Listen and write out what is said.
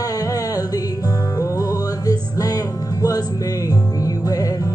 Oh, this land was made for you and